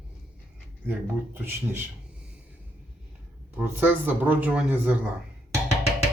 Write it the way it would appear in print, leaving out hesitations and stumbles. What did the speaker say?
Як буде точніше. Процес заброджування зерна.